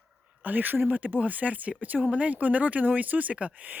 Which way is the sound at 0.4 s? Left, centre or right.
Right.